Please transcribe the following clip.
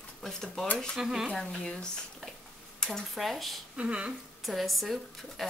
With the borscht, you can use like creme fraiche to the soup.